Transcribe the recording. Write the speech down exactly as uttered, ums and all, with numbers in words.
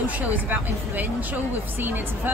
Social is about influential. We've seen it's the